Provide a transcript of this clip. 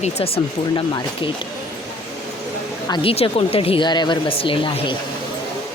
तिचं संपूर्ण मार्केट आगीच्या कोणत्या ढिगाऱ्यावर बसलेलं आहे.